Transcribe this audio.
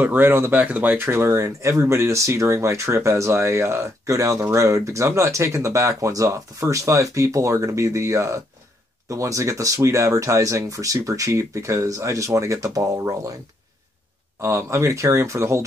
Put right on the back of the bike trailer and everybody to see during my trip as I go down the road, because I'm not taking the back ones off. The first 5 people are going to be the ones that get the sweet advertising for super cheap, because I just want to get the ball rolling. I'm going to carry them for the whole